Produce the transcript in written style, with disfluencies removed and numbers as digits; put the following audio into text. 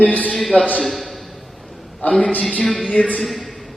মিনিস্ট্রির কাছে আমি চিঠিও দিয়েছি।